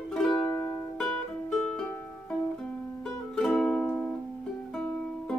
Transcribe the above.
(no speech)